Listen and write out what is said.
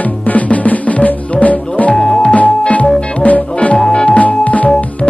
どうもどうも。どうもどうも。